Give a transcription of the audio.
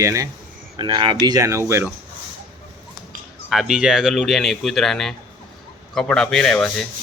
એને અને આ બીજાને ઉભેરો, આ બીજા ગલુડિયાને કૂતરાને કપડાં પહેરાવ્યા છે.